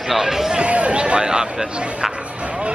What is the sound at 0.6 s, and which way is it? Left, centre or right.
Speech, right.